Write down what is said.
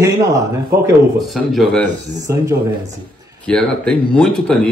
Reina lá, né? Qual que é a uva? Sangiovese. Sangiovese. Que ela tem muito tanino.